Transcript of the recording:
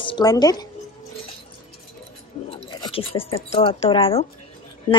Splendid. A ver, aquí está todo atorado.